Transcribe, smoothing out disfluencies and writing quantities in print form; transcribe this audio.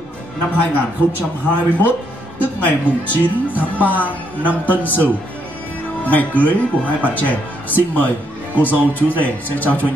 Năm 2021, tức ngày mùng 9 tháng 3 năm Tân Sửu, ngày cưới của hai bạn trẻ. Xin mời cô dâu chú rể sẽ trao cho.